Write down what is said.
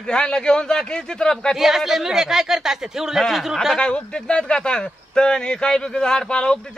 ह्याला घेऊन जा की चित्र काय हे असले मिडे काय करत असते तेवढे झिंजरूट. आता काय उपटीत नाहीत का आता तण हे काय बी झाड पाला उपटीत.